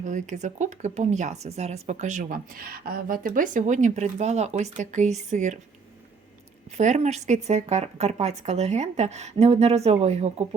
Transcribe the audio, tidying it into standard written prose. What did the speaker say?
Великі закупки по м'ясу. Зараз покажу вам. В АТБ сьогодні придбала ось такий сир фермерський, це карпатська легенда. Неодноразово його купувала.